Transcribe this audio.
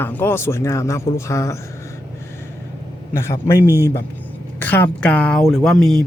างๆ ก็สวยงามนะครับคุณลูกค้า นะครับ ไม่มีแบบ คราบกาวหรือว่ามี